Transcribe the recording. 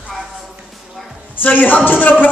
So you helped your little brother.